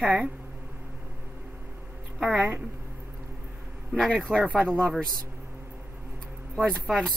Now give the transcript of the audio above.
Okay. Alright. I'm not going to clarify the Lovers. Why is the Five of